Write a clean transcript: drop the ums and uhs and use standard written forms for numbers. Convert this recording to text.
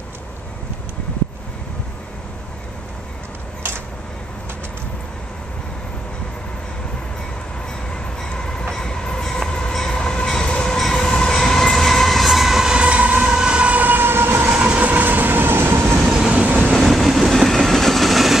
(no speech)